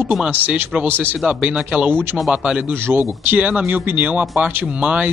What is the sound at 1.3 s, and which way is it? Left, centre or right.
Speech, centre.